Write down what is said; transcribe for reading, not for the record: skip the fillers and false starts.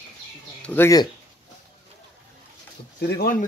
तो देखिए, तो त्रिकोण।